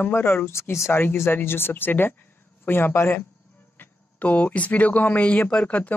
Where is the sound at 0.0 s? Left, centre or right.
Left.